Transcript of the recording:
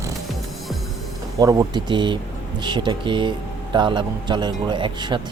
পরবর্তীতে সেটাকে ডাল এবং চালের গুঁড়ো একসাথে।